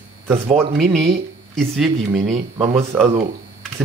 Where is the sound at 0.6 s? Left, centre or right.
Centre.